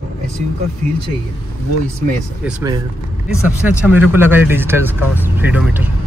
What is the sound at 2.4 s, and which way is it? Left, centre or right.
Speech, centre.